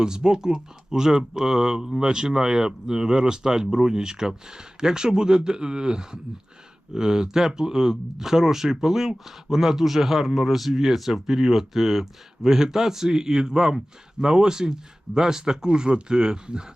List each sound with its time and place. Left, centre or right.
0.0 s speech: centre